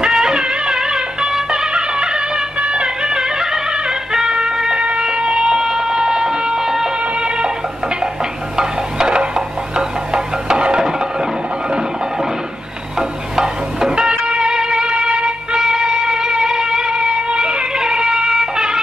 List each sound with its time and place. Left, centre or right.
0.1 s music: right
4.7 s a sound: right; by 6.9 s centre
7.2 s music: right
8.5 s a sound: right
9.8 s music: right
13.4 s stir: centre
13.9 s music: right